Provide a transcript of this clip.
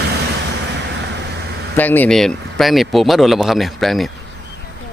แปลงนี่ปลูกมาโดนแล้วบ่ครับเนี่ยแปลงนี่